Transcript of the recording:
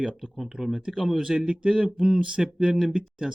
yaptık, kontrol ettik. Ama özellikle de bunun sebeplerinden bir tanesi.